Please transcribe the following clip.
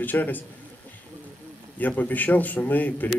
Встречались, я пообещал, что мы